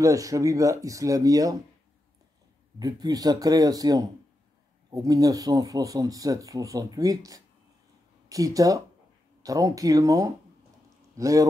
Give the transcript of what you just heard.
La Chabiba Islamia, depuis sa création en 1967-68, quitta tranquillement l'aéroport.